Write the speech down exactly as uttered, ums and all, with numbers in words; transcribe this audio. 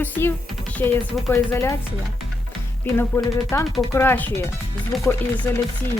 Плюсів ще є звукоізоляція. Пінополіуретан покращує звукоізоляційні.